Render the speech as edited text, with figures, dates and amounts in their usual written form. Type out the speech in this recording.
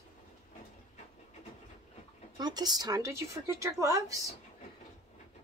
Not this time. Did you forget your gloves?